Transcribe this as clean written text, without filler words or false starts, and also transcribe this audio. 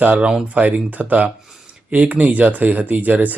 ચાર round firing થતાં એકને ઈજા થઈ હતી, જ્યારે